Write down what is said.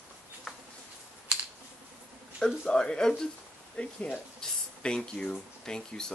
I'm sorry. I can't. Just thank you. Thank you so